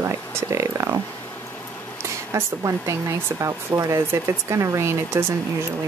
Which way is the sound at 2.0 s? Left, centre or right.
Right.